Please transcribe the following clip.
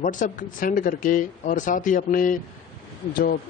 WhatsApp send करके और साथ ही अपने जो